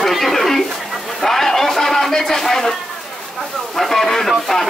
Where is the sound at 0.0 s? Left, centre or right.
Centre.